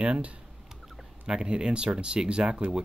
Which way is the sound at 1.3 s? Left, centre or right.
Centre.